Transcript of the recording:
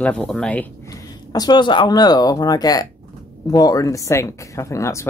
Level to me. I suppose I'll know when I get water in the sink. I think that's